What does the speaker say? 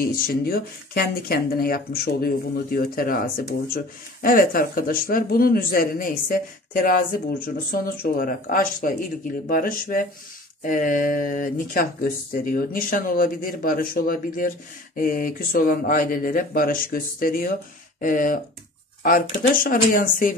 İçin diyor. Kendi kendine yapmış oluyor bunu diyor terazi burcu. Evet arkadaşlar, bunun üzerine ise terazi burcunu sonuç olarak aşkla ilgili barış ve nikah gösteriyor. Nişan olabilir, barış olabilir. Küs olan ailelere barış gösteriyor. Arkadaş arayan sevgili